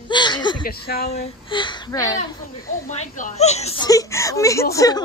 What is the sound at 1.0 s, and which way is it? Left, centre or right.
Speech, left.